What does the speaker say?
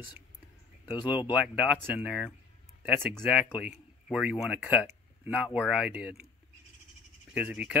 Those little black dots in there, that's exactly where you want to cut, not where I did. Because if you cut